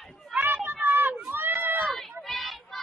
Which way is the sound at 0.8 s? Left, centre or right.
Right.